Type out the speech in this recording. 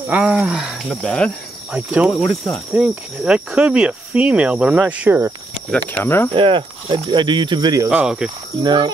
Not bad. I don't What is that? think that could be a female, but I'm not sure. Is that camera? Yeah, I do YouTube videos. Oh, okay. No.